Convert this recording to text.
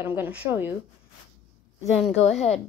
I'm going to show you, then go ahead.